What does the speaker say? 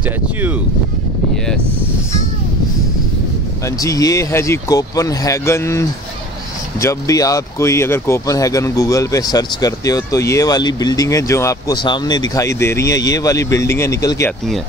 Statue, yes. हाँ जी, ये है जी कोपनहेगन। जब भी आप कोई अगर कोपनहेगन गूगल पे सर्च करते हो तो ये वाली बिल्डिंग है जो आपको सामने दिखाई दे रही है, ये वाली बिल्डिंगें निकल के आती हैं।